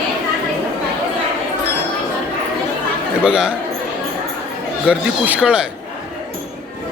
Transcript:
हे बघा, गर्दी पुष्कळ आहे.